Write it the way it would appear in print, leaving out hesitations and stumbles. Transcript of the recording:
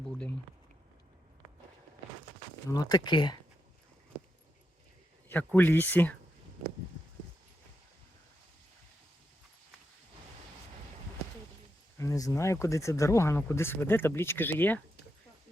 Будемо. Воно таке, як у лісі. Не знаю, куди ця дорога, але кудись веде, таблички ж є.